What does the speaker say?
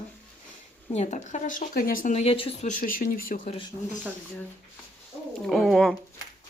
Не, так хорошо, конечно, но я чувствую, что еще не все хорошо. Надо так сделать. О.